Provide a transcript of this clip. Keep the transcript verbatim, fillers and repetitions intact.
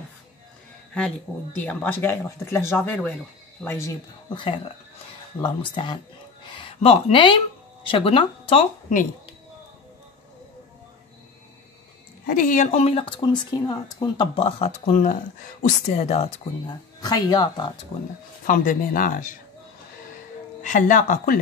هالي ودي مبغاش كاع يروح، درت له جافيل والو، الله يجيب الخير، الله المستعان. Bon، name شا قلنا؟ توني. هذه هي الام، الا تكون مسكينه، تكون طباخه، تكون استاذه، تكون خياطة، تكون femme de ménage، حلاقه، كل.